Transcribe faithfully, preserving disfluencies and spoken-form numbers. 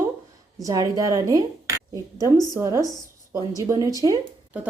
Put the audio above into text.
જાળીદાર અને એકદમ સરસ સ્પોન્જી બન્યો છે. તો.